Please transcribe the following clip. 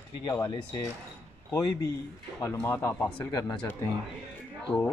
के हवाले से कोई भी मालूमात आप हासिल करना चाहते हैं तो।